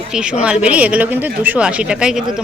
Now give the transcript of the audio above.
Tissue mulberry, এগুলো কিন্তু 280 টাকায় কিন্তু।